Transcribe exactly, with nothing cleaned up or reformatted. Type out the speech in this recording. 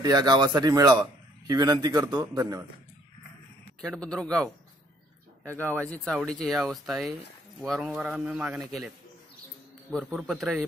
या गावासाठी मिळावा ही विनंती करतो. धन्यवाद. खेड बुद्रुक गाव, या गावाची चावडीची ही अवस्था आहे. वारंवार आम्ही मागण्या केल्यात, भरपूर पत्र हे.